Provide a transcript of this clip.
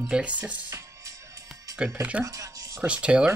Iglesias. Good pitcher. Chris Taylor.